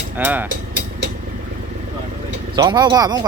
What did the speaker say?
เออ สองเพลาพร้อมของ